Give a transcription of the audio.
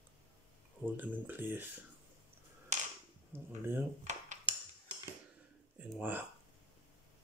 Hold them in place. That'll do. And we